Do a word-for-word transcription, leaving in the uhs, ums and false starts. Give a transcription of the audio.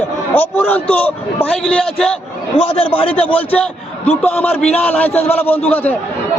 অপুরন্ত bike নিয়ে আছে, উহাদের বাড়িতে বলছে দুটো আমার বিনা লাইসেন্সওয়ালা বন্দুক আছে।